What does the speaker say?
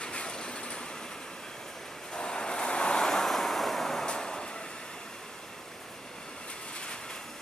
(no speech)